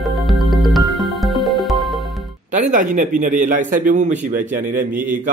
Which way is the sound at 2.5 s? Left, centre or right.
Right.